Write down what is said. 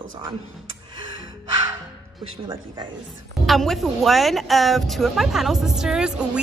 On. Wish me luck, you guys. I'm with one of two of my panel sisters. We